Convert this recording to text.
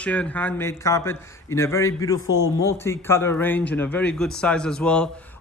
Handmade carpet in a very beautiful multi-color range and a very good size as well.